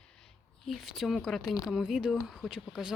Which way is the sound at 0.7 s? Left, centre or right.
Centre.